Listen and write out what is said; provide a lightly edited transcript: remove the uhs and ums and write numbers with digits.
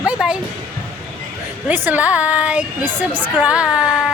Bye-bye. Please like, please subscribe.